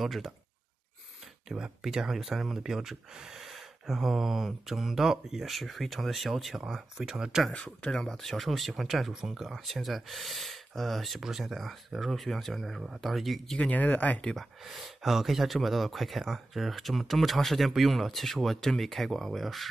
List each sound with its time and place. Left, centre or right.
0.0 s speech: centre
1.5 s speech: centre
7.5 s speech: centre
8.1 s speech: centre
13.6 s speech: left
14.3 s speech: centre